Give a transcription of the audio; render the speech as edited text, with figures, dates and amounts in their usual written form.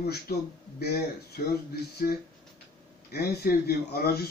Muştu B. Söz dizisi. En sevdiğim aracı.